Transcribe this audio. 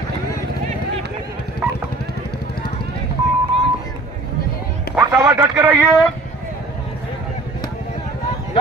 और शाबाश, डट कर रहिए।